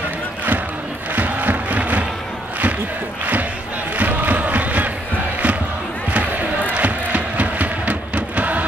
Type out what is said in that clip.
1分。